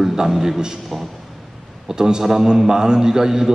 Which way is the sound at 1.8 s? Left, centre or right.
Centre.